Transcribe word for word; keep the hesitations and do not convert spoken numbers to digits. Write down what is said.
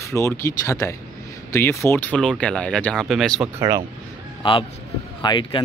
Floor की छत है, तो ये फोर्थ फ्लोर कहलाएगा जहाँ पे मैं इस वक्त खड़ा हूँ। आप हाइट का।